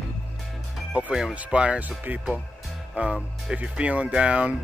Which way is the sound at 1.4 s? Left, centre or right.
Right.